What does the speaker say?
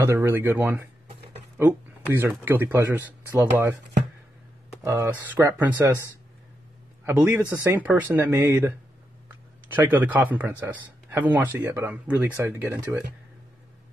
Another really good one. Oh, these are guilty pleasures. It's Love Live. Scrap Princess. I believe it's the same person that made Chaika the Coffin Princess. Haven't watched it yet, but I'm really excited to get into it.